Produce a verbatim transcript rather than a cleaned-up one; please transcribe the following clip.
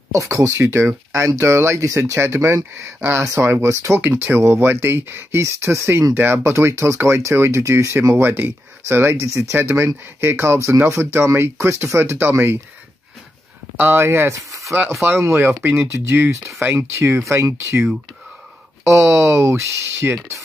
Of course you do. And uh, ladies and gentlemen, as I was talking to already, he's to seen there, but Rito's going to introduce him already. So ladies and gentlemen, here comes another dummy, Christopher the Dummy. Ah, uh, yes, f- finally I've been introduced. Thank you, thank you. Oh, shit.